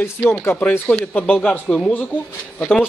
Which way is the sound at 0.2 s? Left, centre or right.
Left.